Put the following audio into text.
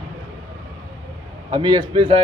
आम्ही SP साहेब.